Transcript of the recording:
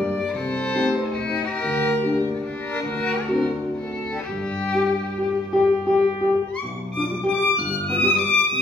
(no speech)